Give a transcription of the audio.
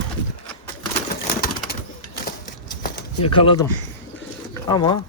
Yakaladım. Ama